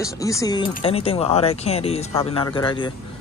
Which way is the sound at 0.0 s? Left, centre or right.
Centre.